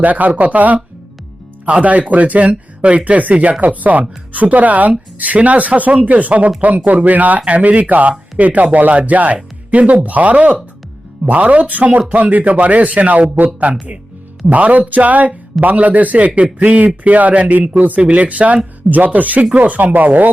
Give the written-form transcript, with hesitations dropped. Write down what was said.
দেখার কথা আদায় করেছেন ওই ট্রেসি জ্যাকবসন। সুতরাং সেনা শাসনকে সমর্থন করবে না আমেরিকা, এটা বলা যায়। কিন্তু ভারত সমর্থন দিতে পারে সেনা অভ্যুত্থানকে। ভারত চায় বাংলাদেশে একটি free, fair and inclusive election যত শীঘ্র সম্ভব হোক।